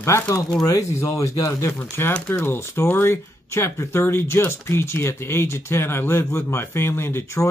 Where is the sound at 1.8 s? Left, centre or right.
Left.